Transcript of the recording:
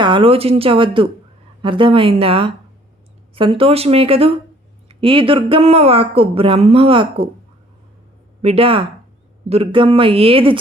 ఆలోచించవద్దు. అర్థమైందా? సంతోషమే కదూ? ఈ దుర్గమ్మ వాక్కు బ్రహ్మవాక్కు బిడ్డా. దుర్గమ్మ ఏది